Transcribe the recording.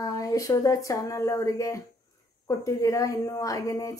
Yashoda channel ಅವರಿಗೆ ಕೊಟ್ಟಿದ್ದೀರಾ. ಇನ್ನೂ ಹಾಗೆಯೇ.